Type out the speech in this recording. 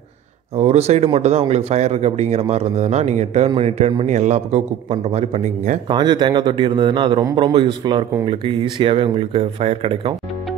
ஒரு சைடு மட்டும் தான் உங்களுக்கு ஃபயர் இருக்குது அப்படிங்கிற மாதிரி இருந்ததுன்னா நீங்கள் டேர்ன் பண்ணி டேர்ன் பண்ணி எல்லா பக்கமும் குக் பண்ணுற மாதிரி பண்ணிக்கோங்க. காஞ்ச தேங்காய் தொட்டி இருந்ததுன்னா அது ரொம்ப ரொம்ப யூஸ்ஃபுல்லாக இருக்கும் உங்களுக்கு. ஈஸியாகவே உங்களுக்கு ஃபயர் கிடைக்கும்.